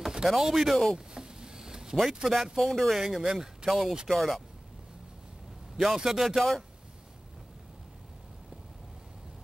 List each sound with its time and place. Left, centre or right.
0.2 s speech: centre
0.9 s a sound: centre
2.2 s speech: centre
2.7 s speech: centre
3.0 s speech: centre
4.1 s speech: centre
5.9 s speech: centre